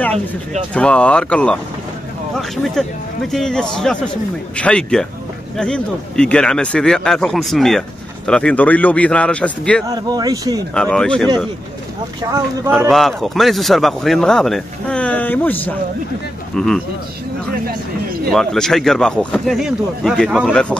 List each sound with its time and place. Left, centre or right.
0.7 s speech: centre
9.8 s speech: centre
10.7 s speech: centre
12.2 s speech: centre
12.7 s speech: centre
18.3 s speech: centre